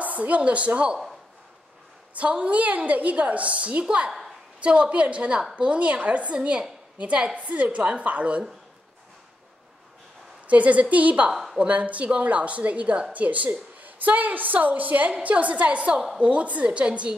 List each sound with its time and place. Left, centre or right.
0.0 s a woman's voice: right
2.1 s a woman's voice: right
10.4 s a woman's voice: right